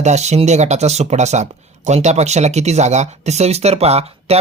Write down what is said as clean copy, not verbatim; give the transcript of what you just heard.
शिंदे गटाचा सुपडा साफ. कोणत्या पक्षाला किती जागा ते सविस्तर पहा. त्या.